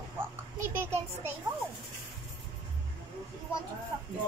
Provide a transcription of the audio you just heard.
Walk. Maybe you can stay home. You want to practice.